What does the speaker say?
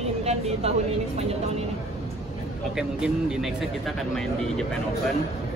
Inginkan di tahun ini, sepanjang tahun ini? Oke, mungkin di nextnya kita akan main di Japan Open.